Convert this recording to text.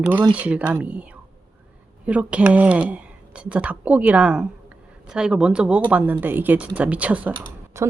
이런 질감이에요. 이렇게 진짜 닭고기랑 제가 이걸 먼저 먹어봤는데 이게 진짜 미쳤어요. 전.